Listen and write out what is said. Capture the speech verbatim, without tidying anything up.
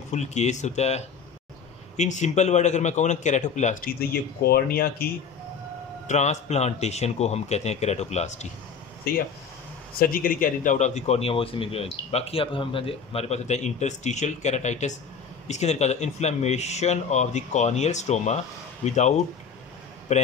Full case होता है। In simple word अगर मैं कहूँ ना केराटोप्लास्टी, तो ये कॉर्निया की ट्रांसप्लांटेशन को हम कहते हैं केराटोप्लास्टी, सही है। Surgically carried out of the cornea वो इसमें। बाकी आप हम हमारे पास होता है इंटरस्टिशियल केराटाइटिस। इसके अंदर क्या होता है, inflammation of the corneal stroma without।